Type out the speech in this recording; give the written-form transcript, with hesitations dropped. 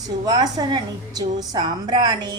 సువాసననిచ్చు సాంబ్రాణి.